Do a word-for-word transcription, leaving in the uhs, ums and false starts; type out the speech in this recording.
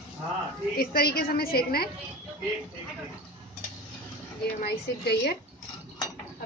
इस तरीके से हमें सेकना है। ये हमारी सिक गई है। अब।